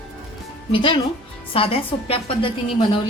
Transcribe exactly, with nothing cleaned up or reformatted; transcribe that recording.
मित्रांनो, साध्या सोप्या पद्धतीने बनवले.